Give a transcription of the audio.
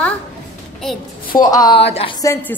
فؤاد. أحسنتي.